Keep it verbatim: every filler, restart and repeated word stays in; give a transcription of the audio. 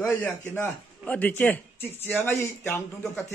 Tua ya kina. A dike. Chik chiang ai chang tung to ka.